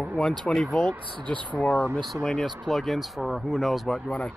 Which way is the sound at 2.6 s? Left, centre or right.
Centre.